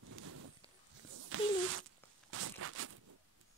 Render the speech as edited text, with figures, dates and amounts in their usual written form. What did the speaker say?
Lili.